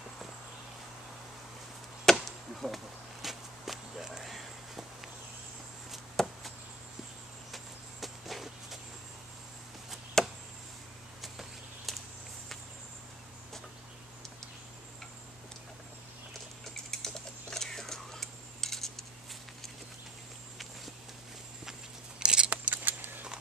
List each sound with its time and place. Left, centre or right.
2.2 s walk: centre
6.1 s a sound: centre
7.5 s walk: centre
10.2 s chop: centre
11.1 s a sound: centre
16.7 s typing: centre
22.2 s scissors: centre
22.5 s scissors: right